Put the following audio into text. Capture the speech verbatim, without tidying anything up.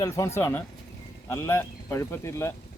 Alphonso ആണ്. നല്ല പഴുപ്പത്തിലുള്ള.